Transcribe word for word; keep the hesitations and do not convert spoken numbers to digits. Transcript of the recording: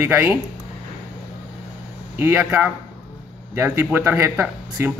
Clic ahí. Y acá ya el tipo de tarjeta, simple.